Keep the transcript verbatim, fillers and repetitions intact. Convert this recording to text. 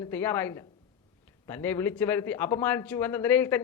തയ്യാറായില്ല. തന്നെ വിളിച്ചു വരുത്തി അപമാനിച്ചു എന്ന നിലയിൽ തന്നെ.